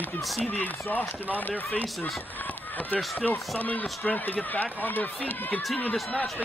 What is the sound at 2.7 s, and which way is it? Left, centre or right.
Speech, left.